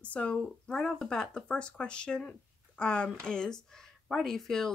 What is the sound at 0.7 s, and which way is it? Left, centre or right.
Speech, centre.